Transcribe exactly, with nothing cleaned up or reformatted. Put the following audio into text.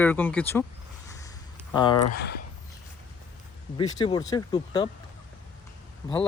এরকম কিছু। আর বৃষ্টি পড়ছে টুপটাপ, ভালো।